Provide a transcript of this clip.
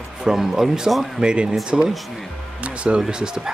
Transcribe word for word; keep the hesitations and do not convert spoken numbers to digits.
From OMSA, made in Italy. So this is the